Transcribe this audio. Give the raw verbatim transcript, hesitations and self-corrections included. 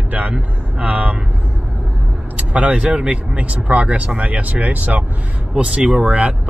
Done. Um, but I was able to make, make some progress on that yesterday, so we'll see where we're at.